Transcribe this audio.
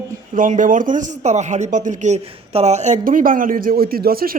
রং ব্যবহার করেছে। তারা হাঁড়ি পাতিলকে তারা একদমই বাঙালির যে ঐতিহ্য আছে।